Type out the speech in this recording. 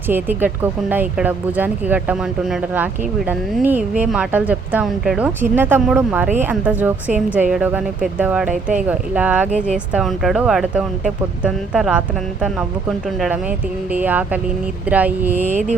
చేతికి కట్టుకోకుండా ఇక్కడ భుజానికి కట్టమంటున్నాడు రాఖీ. వీడన్నీ ఇవే మాటలు చెప్తా ఉంటాడు. చిన్న తమ్ముడు మరీ అంత జోక్స్ ఏం చేయడు, కానీ పెద్దవాడైతే ఇగో ఇలాగే చేస్తూ ఉంటాడు. వాడితో ఉంటే పొద్దంతా రాత్రంతా నవ్వుకుంటుండడమే. తిండి, ఆకలి, నిద్ర ఏది.